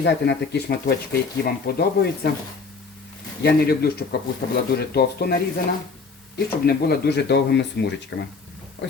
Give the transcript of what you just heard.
Нарізайте на такі шматочки, які вам подобаються. Я не люблю, щоб капуста була дуже товсто нарізана і щоб не була дуже довгими смужечками. Ось.